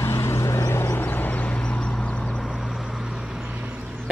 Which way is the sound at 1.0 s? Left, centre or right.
Left.